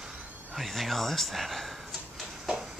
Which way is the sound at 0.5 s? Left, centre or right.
Centre.